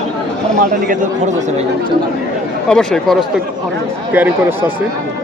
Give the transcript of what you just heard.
আমার মালটা নিয়ে গেছে, খরচ আছে ভাই, বুঝছেন না? অবশ্যই খরচ তো, ক্যারিং খরচ আছে।